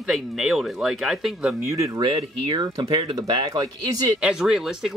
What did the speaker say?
They nailed it. Like, I think the muted red here compared to the back, like, is it as realistic